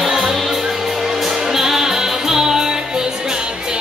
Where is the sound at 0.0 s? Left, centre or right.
Centre.